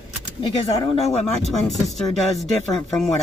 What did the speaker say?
Because I don't know what my twin sister does different from what